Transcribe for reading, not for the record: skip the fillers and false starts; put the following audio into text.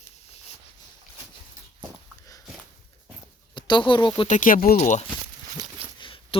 Того року таке було.